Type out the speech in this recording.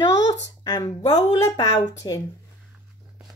Snort and roll about in.